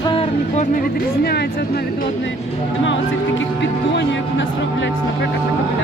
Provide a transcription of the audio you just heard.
Гарні, кожна відрізняється одна від одної. Нема оцих таких піддонів, як у нас роблять, наприклад, на.